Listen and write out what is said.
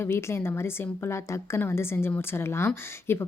வீட்டில் இந்த மாதிரி சிம்பிளாக டக்குன்னு வந்து செஞ்சு முடிச்சிடலாம். இப்போ.